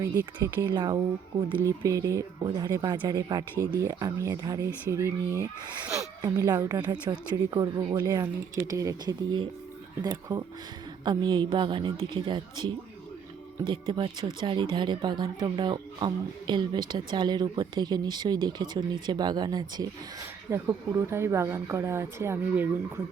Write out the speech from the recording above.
ওই দিক থেকে লাউ কুঁদলি পেড়ে ওধারে বাজারে পাঠিয়ে দিয়ে আমি এধারে সিঁড়ি নিয়ে আমি লাউ ডাঁটা চচ্চড়ি করব বলে আমি কেটে রেখে দিয়ে দেখো আমি এই বাগানের দিকে যাচ্ছি। দেখতে পাচ্ছ চারিধারে বাগান। তোমরা এলবেস্টার চালের উপর থেকে নিশ্চয়ই দেখেছো নিচে বাগান আছে। দেখো পুরোটাই বাগান করা আছে। আমি বেগুন।